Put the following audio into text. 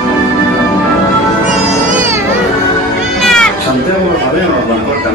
Santiago Bernabéu nos marcó el camino.